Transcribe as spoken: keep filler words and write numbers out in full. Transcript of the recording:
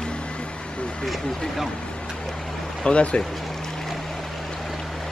Cool, cool, cool. Sit down. How that say?